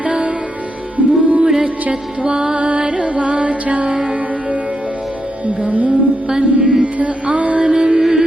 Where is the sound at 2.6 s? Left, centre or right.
Right.